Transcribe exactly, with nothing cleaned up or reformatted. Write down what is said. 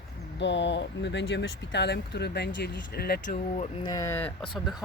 Bo my będziemy szpitalem, który będzie leczył osoby chore.